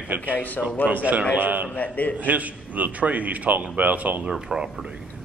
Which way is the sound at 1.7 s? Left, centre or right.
Left.